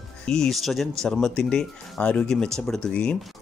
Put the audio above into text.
ഈ ഈസ്ട്രജൻ ചർമ്മത്തിൻ്റെ ആരോഗ്യം മെച്ചപ്പെടുത്തുകയും